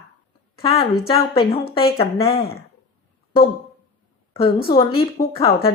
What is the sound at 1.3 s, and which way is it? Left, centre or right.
Speech, left.